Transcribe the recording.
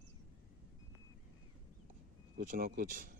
कुछ ना कुछ।